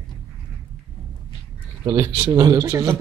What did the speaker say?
Ale jeszcze najlepsze, że...